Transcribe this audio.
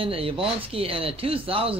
Yablonski and a 2000.